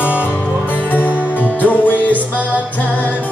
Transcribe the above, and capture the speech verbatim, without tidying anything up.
Don't waste my time.